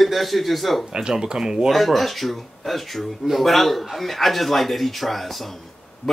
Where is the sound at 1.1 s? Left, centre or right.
Centre.